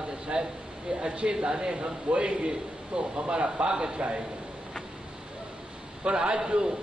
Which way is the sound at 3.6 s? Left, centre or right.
Right.